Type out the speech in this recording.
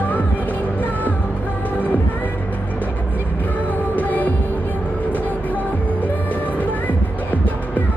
อยากจะเข้าไปยุ่งเจ้าคนน่ารักอยาก